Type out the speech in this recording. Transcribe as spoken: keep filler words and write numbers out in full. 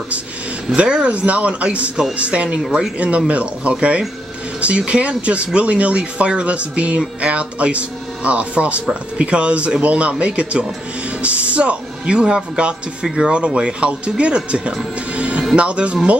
There is now an icicle standing right in the middle, okay? So you can't just willy-nilly fire this beam at Ice uh, Frost Breath, because it will not make it to him. So, you have got to figure out a way how to get it to him. Now, there's multiple